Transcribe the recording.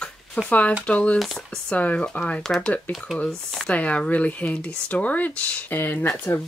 For $5, so I grabbed it because they are really handy storage, and that's a